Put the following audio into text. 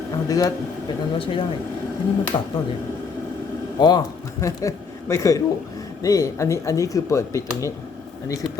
เอาเดือดเป็นอันว่าใช้ได้ทีนี้มันตัดตอนนี้ อ๋อ ไม่เคยรู้ นี่อันนี้คือเปิดปิดตรงนี้ อันนี้คือ